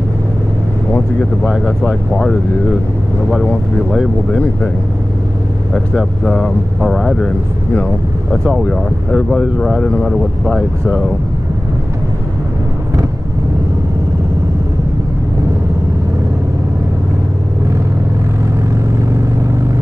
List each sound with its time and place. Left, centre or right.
5.9 s speech: centre